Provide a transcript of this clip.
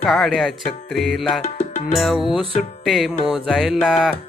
काड्या छत्रीला, 9 सुट्टे मोजायला.